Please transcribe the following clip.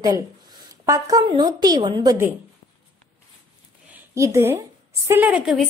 பக்கம் 109. இது சிலருக்கு.